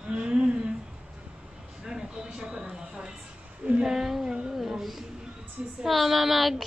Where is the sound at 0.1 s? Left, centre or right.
Centre.